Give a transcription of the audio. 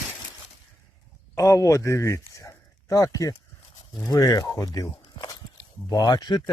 А от дивіться, так і виходив. Бачите?